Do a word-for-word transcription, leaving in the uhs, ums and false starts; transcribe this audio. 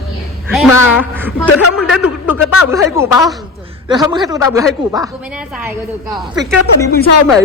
มาแต่ถ้ามึงได้ตุ๊กตามึงให้กูปะแต่ถ้ามึงให้ตุ๊กตามึงให้กูปะ กูไม่แน่ใจกูดูก่อน figure ตัวนี้มึงชอบไหม